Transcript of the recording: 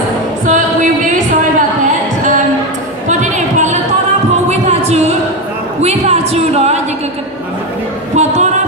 So we're very sorry about that. ပှၤဒ်န့ၣ် ပှၤလၢတီတၢ်ဖိဝံသးစူၤ, ဝံသးစူၤဒီး ပှၤတီတၢ်